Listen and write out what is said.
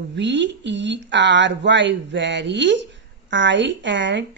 V-E-R-Y, very, I-N-T-E-R-E-S-T.